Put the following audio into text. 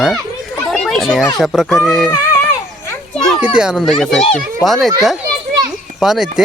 आणि अशा प्रकारे किती आनंद घेत आहेत ते. पान आहेत का? पान आहेत ते.